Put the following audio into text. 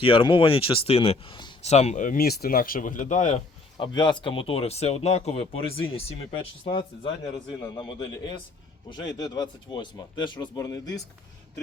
Є армовані частини, сам міст інакше виглядає. Обв'язка, мотори, все однакове. По резині 7,5-16, задня резина на моделі S вже йде 28. Теж розборний диск.